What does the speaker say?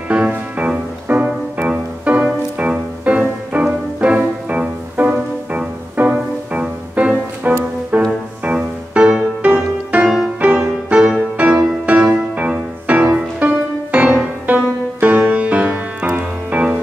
(no speech)